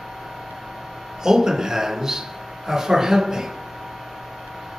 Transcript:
Open hands are for helping.